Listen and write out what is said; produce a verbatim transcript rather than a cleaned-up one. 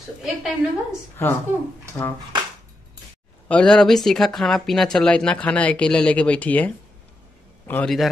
एक टाइम ना बस। हाँ हाँ। और इधर अभी शिखा खाना पीना चल रहा है, इतना खाना अकेले लेके बैठी है। और इधर।